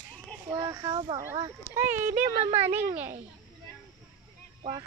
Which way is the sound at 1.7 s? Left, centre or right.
Right.